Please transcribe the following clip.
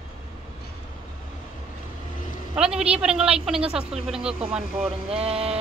தொடர்ந்து வீடியோ பாருங்கள், லைக் பண்ணுங்கள், சப்ஸ்கிரைப் பண்ணுங்கள், கமெண்ட் போடுங்க.